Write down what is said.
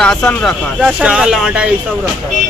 Ration রাখা, চাল আটা এইসব রাখা।